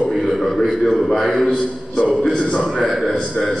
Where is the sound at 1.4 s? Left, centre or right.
Left.